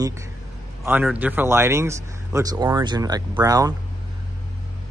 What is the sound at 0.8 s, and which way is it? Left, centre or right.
Speech, centre.